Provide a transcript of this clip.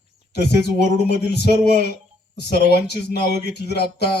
तसेच वरुडमधील सर्वांचीच नावं घेतली तर आता.